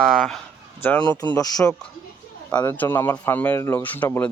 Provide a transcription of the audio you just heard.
যারা নতুন দর্শক তাদের জন্য আমার ফার্মের লোকেশনটা বলে।